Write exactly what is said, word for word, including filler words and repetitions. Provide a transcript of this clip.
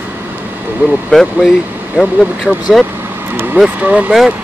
The little Bentley emblem comes up. You lift on that.